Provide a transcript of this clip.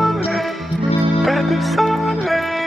Pas de soleil.